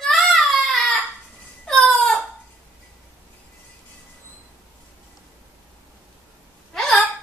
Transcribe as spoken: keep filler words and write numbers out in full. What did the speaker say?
Ah! Oh! Hello.